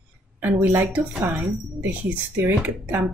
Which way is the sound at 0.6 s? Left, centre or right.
Right.